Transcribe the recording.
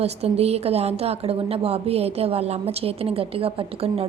వస్తుంది. ఇక దాంతో అక్కడ ఉన్న బాబీ అయితే వాళ్ళ అమ్మ చేతిని గట్టిగా పట్టుకుని.